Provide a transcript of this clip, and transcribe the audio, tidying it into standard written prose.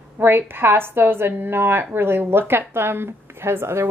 right past those and not really look at them, because otherwise